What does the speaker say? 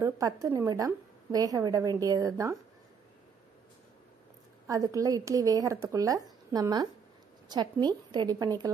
ஒரு 10 நிமிடம் வேக விட வேண்டியது தான். அதுக்குள்ளே இட்லி வேகிறதுக்குள்ளே நம்ம சட்னி ரெடி பண்ணிக்கலாம்.